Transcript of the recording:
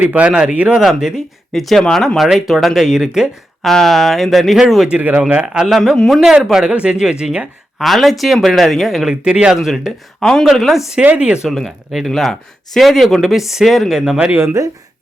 16 20ஆம் தேதி நிச்சயமான மழை தொடங்க இருக்குது. இந்த நிகழ்வு வச்சுருக்கிறவங்க எல்லாமே முன்னேற்பாடுகள் செஞ்சு வச்சிங்க. அலட்சியம் பண்ணிடாதீங்க, எங்களுக்கு தெரியாதுன்னு சொல்லிட்டு அவங்களுக்கெல்லாம் சேதியை சொல்லுங்கள். ரைட்டுங்களா? சேதியை கொண்டு போய் சேருங்க. இந்த மாதிரி வந்து.